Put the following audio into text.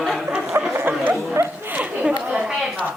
มะเขือเทศเหรอ